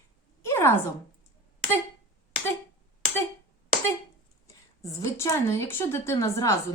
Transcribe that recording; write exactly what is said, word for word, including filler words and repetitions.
І разом Т, Т, Т, Т. Звичайно, якщо дитина зразу